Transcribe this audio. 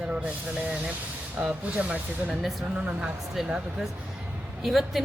ಅವರ ಹೆಸರಲ್ಲೇ ಪೂಜೆ ಮಾಡಿಸಿದ್ದು. ನನ್ನ ಹೆಸರನ್ನು ನಾನು ಹಾಕಿಸ್ಲಿಲ್ಲ, because ಇವತ್ತಿನ.